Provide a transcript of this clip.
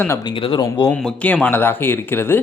அப்படிங்கிறது ரொம்பவும் முக்கியமானதாக இருக்கிறது.